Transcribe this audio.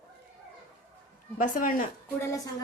Basavanna. Kudala Sangama.